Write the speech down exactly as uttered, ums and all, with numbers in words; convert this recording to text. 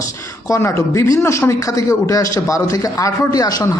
কর্ণাটক। বিভিন্ন সমীক্ষা থেকে উঠে আসছে বারো থেকে আঠারোটি আসন।